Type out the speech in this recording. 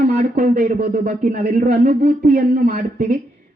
ಮಾಡ್ಕೊಳ್ದೆ ಇರ್ಬೋದು, ಬಾಕಿ ನಾವೆಲ್ಲರೂ ಅನುಭೂತಿಯನ್ನು ಮಾಡ್ತೀವಿ.